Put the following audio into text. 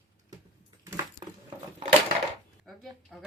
Okay.